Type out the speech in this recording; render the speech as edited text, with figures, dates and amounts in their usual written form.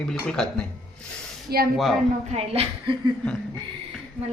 बिलकुल खात नाही. या मित्रांनो खायला. मला.